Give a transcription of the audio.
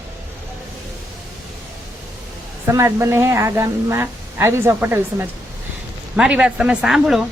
સમાજ બને હે આ ગામમાં, આવી જાઓ પટેલ સમાજ. મારી વાત તમે સાંભળો.